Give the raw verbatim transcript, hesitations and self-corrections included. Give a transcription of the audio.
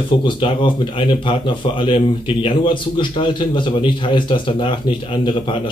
Fokus darauf, mit einem Partner vor allem den Januar zu gestalten, was aber nicht heißt, dass danach nicht andere Partner